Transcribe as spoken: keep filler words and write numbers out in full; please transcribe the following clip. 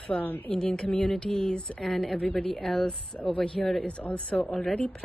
um, Indian communities, and everybody else over here is also already.